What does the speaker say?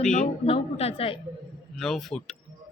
9 फुटाचा आहे. 9 फूट.